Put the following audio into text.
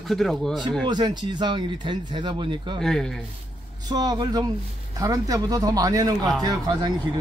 크더라고요. 15cm 이상 이렇게 되다 보니까 예. 수확을 좀 다른 때보다 더 많이 하는 것 같아요. 과장이 기르.